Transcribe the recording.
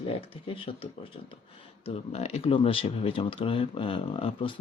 1 থেকে 70 পর্যন্ত। তো এগুলো আমরা সেভাবে চমৎকারভাবে প্রস্তুত।